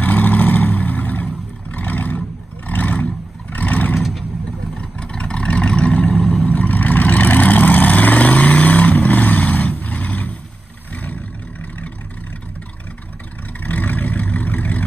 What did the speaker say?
(no speech)